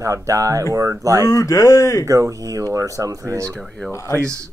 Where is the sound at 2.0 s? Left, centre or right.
Right.